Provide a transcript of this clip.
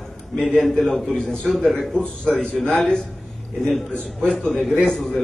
Mediante la autorización de recursos adicionales en el presupuesto de egresos de